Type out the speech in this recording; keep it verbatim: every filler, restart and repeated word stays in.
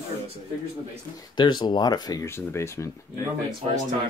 Figures in the basement? There's a lot of figures in the basement. Nathan's first time.